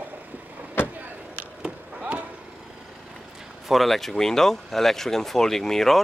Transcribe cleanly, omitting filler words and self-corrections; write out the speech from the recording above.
Four electric window, electric and folding mirror.